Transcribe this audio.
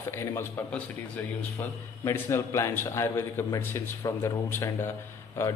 Animals purpose it is used for medicinal plants, Ayurvedic medicines from the roots and.